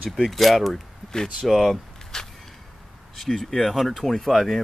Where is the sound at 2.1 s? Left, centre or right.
Centre.